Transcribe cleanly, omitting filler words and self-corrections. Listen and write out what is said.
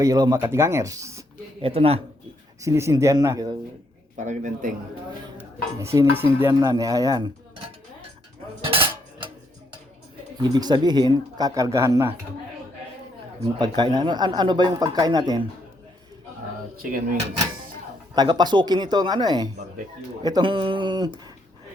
Hello mga katigangers. Ito na, sinisindihan na. Parang lenteng. Sinisindihan na ni ayan. Ibig sabihin, kakargahan na. Yung pagkain. Ano ba yung pagkain natin? Chicken wings. Tagapasukin ito ang ano eh. Barbecue. Itong.